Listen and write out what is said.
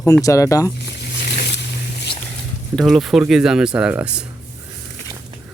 এরকম চারাটা, এটা হলো 4 কেজি আমের চারা গাছ।